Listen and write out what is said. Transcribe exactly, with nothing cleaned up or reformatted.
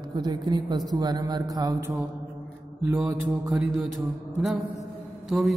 તો એકની એક વસ્તુ વારંવાર ખાઓ છો, લો છો, ખરીદો છો, બરાબર? તો બી.